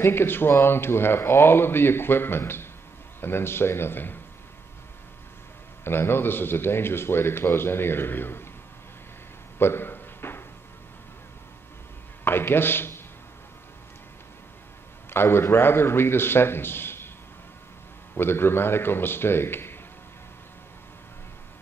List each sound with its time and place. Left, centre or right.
0.0 s speech: left
5.9 s speech: left
9.6 s a sound: left
12.3 s a man's voice: left
15.0 s a man's voice: left
18.1 s speech: left